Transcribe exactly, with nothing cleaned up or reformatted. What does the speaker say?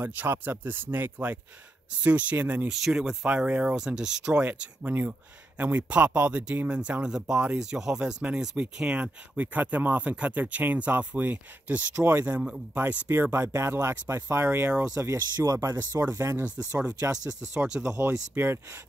It chops up the snake like sushi, and then you shoot it with fire arrows and destroy it. When you and we pop all the demons out of the bodies, Jehovah, as many as we can. We cut them off and cut their chains off. We destroy them by spear, by battle axe, by fiery arrows of Yeshua, by the sword of vengeance, the sword of justice, the swords of the Holy Spirit.